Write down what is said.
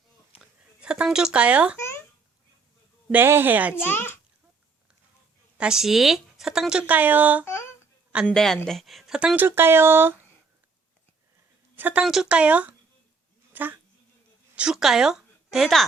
사탕 줄까요? 네 해야지. 네. 다시 사탕 줄까요? 안 돼, 안 돼. 사탕 줄까요? 사탕 줄까요? 자, 줄까요? 대답.